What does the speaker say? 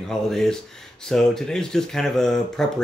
Holidays. So today's just kind of a preparation.